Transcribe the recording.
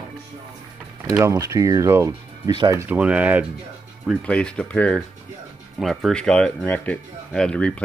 It's almost 2 years old. Besides the one I had replaced up here when I first got it and wrecked it, I had to replace.